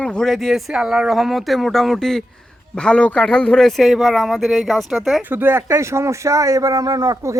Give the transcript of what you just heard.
ভরে দিয়েছি। আল্লাহর রহমতে মোটামুটি ভালো কাঁঠাল ধরেছে এবার আমাদের এই গাছটাতে। শুধু একটাই সমস্যা, এবার আমরা নটকো।